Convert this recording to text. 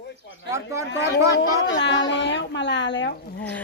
กอดกอดกอดกอดกอด ลาแล้วมาลาแล้ว